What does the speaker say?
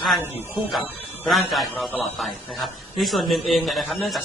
ข้างอยู่คู่กับร่างกายของเราตลอดไปนะครับ ในส่วนหนึ่งเองเนี่ยนะครับเนื่องจาก